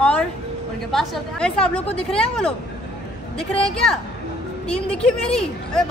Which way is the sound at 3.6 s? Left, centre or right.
Centre.